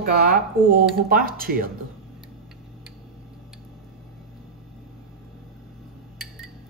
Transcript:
Jogar o ovo batido.